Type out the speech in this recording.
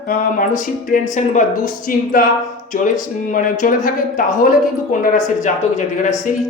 মানসিক টেনশন বা দুশ্চিন্তা চলে থাকে, তাহলে কিন্তু কন্যা রাশির জাতক জাতিকারা সেই